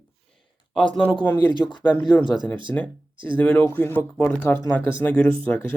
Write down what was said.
Altından okumam gerek yok. Ben biliyorum zaten hepsini. Siz de böyle okuyun. Bak bu arada kartın arkasında görüyorsunuz arkadaşlar.